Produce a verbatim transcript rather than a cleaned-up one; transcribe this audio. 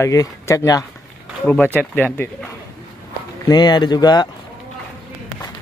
Lagi catnya, rubah cat dia nanti. Ini ada juga.